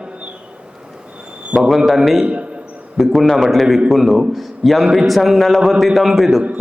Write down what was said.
भगवंतांनी भिक्खूंना म्हटले, भिक्खूंनो, यम पिच्छंग न लभति तंपि दुःख.